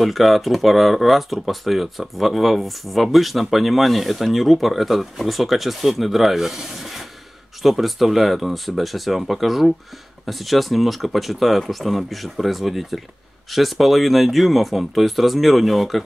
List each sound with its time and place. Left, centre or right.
0.0 s speech: centre